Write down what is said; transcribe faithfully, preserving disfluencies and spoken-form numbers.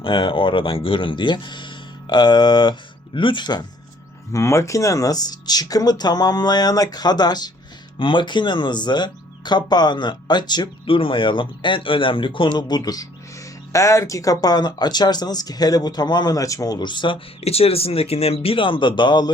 E, o aradan görün diye. E, lütfen makineniz çıkımı tamamlayana kadar makinenizi kapağını açıp durmayalım. En önemli konu budur. Eğer ki kapağını açarsanız, ki hele bu tamamen açma olursa, içerisindeki nem bir anda dağılır.